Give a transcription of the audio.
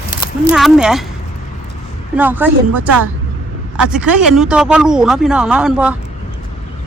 มันงามแหม พี่น้องเคยเห็นบ่จ้า อาจสิเคยเห็นอยู่แต่ว่าบ่รู้เนาะพี่น้องเนาะแม่นบ่